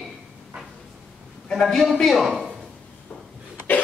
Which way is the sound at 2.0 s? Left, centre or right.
Centre.